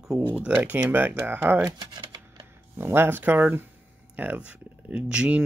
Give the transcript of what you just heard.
Cool, that came back that high. The last card, have Gene.